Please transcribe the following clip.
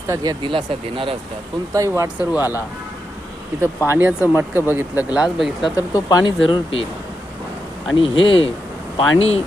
असतात, ह्या दिलासा देणाऱ्या असतात. कोणताही वाटसरू आला, तिथं पाण्याचं मटकं बघितलं, ग्लास बघितला, तर तो पाणी जरूर पिईल. आणि हे पाणी.